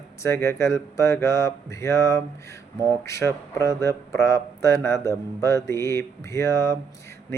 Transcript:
അർച്ചകകൽപകാഭ്യാം മോക്ഷപ്രദപ്രാപ്തനദമ്പതീഭ്യാം.